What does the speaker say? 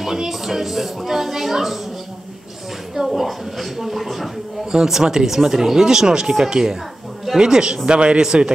Вот смотри, смотри. Видишь ножки какие? Видишь? Давай рисуй.